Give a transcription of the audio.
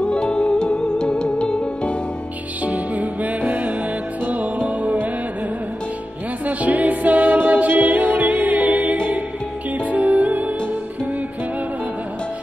きしむベッドの上で優しさ持ち寄り、気づく体。